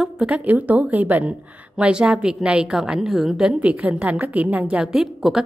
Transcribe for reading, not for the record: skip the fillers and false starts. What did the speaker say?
Với các yếu tố gây bệnh. Ngoài ra, việc này còn ảnh hưởng đến việc hình thành các kỹ năng giao tiếp của các.